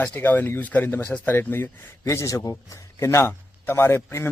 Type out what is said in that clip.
Plastic આવે એનો use કરીને તમે સસ્તા રેટમાં વેચી શકો કે ના તમારે પ્રીમિયમ.